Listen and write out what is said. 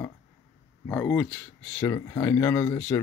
המהות של העניין הזה של